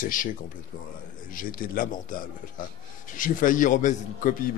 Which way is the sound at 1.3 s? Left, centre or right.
Left.